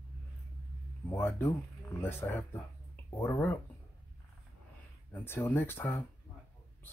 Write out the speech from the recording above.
The more I do, the less I have to order out. Until next time.